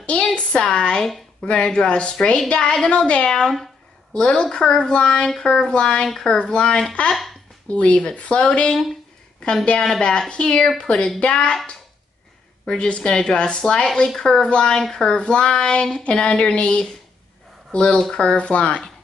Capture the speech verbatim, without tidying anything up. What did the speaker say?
Inside, we're gonna draw a straight diagonal down, little curved line, curved line, curved line up, leave it floating, come down about here, put a dot. We're just gonna draw a slightly curved line, curved line, and underneath, little curved line.